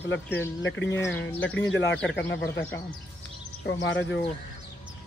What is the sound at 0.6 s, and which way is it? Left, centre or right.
Speech, left.